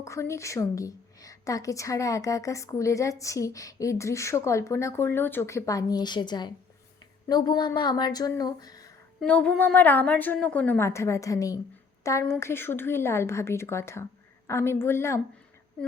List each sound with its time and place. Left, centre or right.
0.0 s a woman's voice: centre
9.2 s a woman's voice: centre